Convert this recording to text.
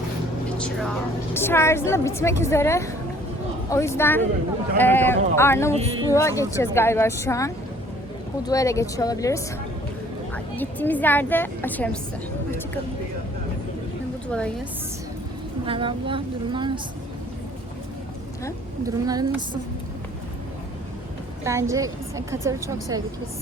3 euro. Şarjım da bitmek üzere. O yüzden Arnavutluğa geçeceğiz galiba şu an. Budva'ya da geçiyor olabiliriz. Gittiğimiz yerde açarım size. Hoşçakalın. Budva'dayız. Merve abla, durumlar nasıl? Ha? Durumları nasıl? Bence Katar'ı çok sevdik biz.